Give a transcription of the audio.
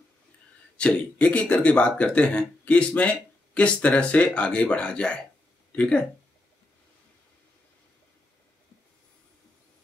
चलिए एक एक करके बात करते हैं कि इसमें किस तरह से आगे बढ़ा जाए, ठीक है।